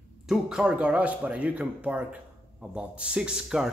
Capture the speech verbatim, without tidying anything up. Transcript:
Two car garage, but you can park about six cars.